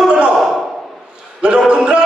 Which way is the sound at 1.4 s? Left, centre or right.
Right.